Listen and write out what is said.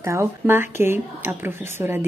Tal. Marquei a professora.